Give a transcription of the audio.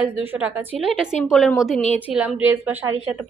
200 টাকা ছিল। এটা সিম্পলের মধ্যে নিয়েছিলাম, ড্রেস বা শাড়ির সাথে।